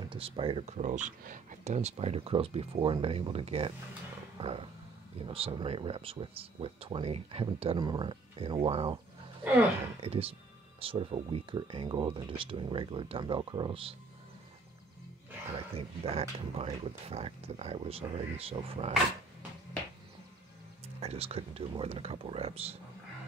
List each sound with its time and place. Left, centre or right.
0.1 s speech: right
15.7 s speech: right
21.0 s speech: right